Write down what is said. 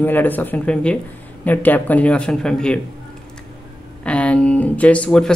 Email address option from here. Now tap continue option from here and just wait for